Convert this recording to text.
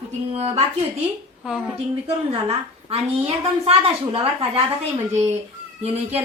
Fitting बाकी होती. हो. फिटिंग बी करून झाला आणि एकदम साधा शिवला बरं का, जादा काही म्हणजे हे नाही केलं.